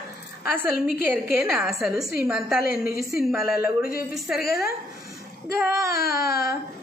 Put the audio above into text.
అసలు మీకు ఎరికేనా? అసలు శ్రీమంతాలు ఎన్ని సినిమాలలో కూడా చూపిస్తారు కదా. గా.